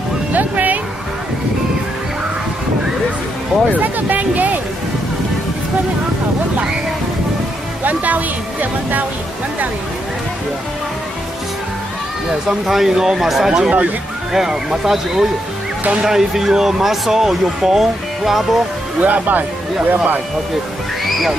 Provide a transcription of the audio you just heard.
Look, Ray. Oil. It's like a Bengay. It's probably alcohol. What 1,000. Is it 1,000? 1,000. Yeah. Yeah, sometimes you know massage oil. Yeah, massage oil. Sometimes if your muscle or your bone trouble. Where I buy? Yeah, where I buy? Okay. Yeah.